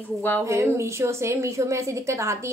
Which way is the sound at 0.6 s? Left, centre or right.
Right.